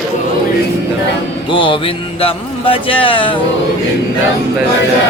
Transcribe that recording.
గోవిందం భజ. గోవిందం భజ.